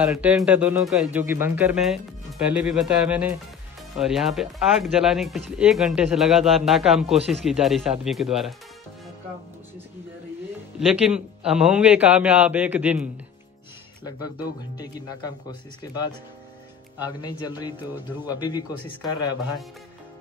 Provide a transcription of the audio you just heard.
हमारा टेंट है दोनों का, जो कि बंकर में है, पहले भी बताया मैंने। और यहाँ पे आग जलाने के पिछले 1 घंटे से लगातार नाकाम कोशिश की जा रही है इस आदमी के द्वारा। नाकाम कोशिश की जा रही है, लेकिन हम होंगे कामयाब एक दिन। लगभग 2 घंटे की नाकाम कोशिश के बाद आग नहीं जल रही, तो ध्रुव अभी भी कोशिश कर रहा है बाहर।